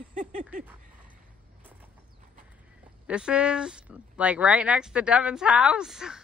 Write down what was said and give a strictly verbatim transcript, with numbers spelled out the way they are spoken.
This is like right next to Devin's house.